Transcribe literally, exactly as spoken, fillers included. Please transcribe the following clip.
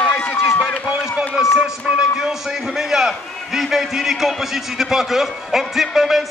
Rijstetjes bij de boys van zes min en girls zeven min jaar. Wie weet hier die koppositie te pakken? Op dit moment.